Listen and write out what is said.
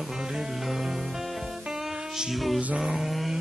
Love. She was on.